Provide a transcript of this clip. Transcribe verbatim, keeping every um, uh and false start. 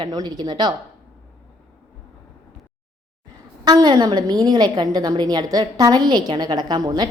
കണ്ടുകൊണ്ടിരിക്കുന്നത് കേട്ടോ. അങ്ങനെ നമ്മൾ മീനുകളെ കണ്ട് നമ്മളിനി അടുത്ത് ടണലിലേക്കാണ് കടക്കാൻ പോകുന്നത്.